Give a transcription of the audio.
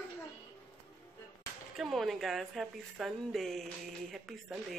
Good morning, guys. Happy Sunday. Happy Sunday.